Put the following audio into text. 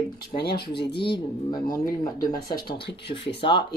De toute manière, je vous ai dit, mon huile de massage tantrique, je fais ça.